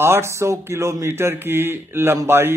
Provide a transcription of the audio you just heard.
800 kilometre की लंबाई।